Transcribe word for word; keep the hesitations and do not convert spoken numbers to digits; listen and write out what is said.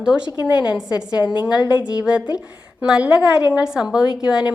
സന്തോഷിക്കുന്നതിനനുസരിച്ച് നിങ്ങളുടെ ജീവിതത്തിൽ നല്ല കാര്യങ്ങൾ സംഭവിക്കുവാനും.